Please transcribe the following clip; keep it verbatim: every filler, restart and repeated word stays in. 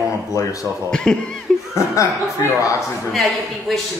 Want to blow yourself up for your oxygen. Now you'd be wishing.